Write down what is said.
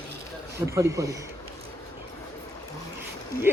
ફરી ફરી.